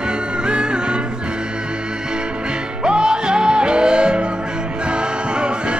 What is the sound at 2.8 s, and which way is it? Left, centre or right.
Music, right.